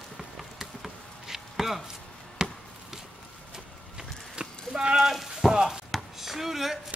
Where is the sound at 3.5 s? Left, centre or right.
Centre.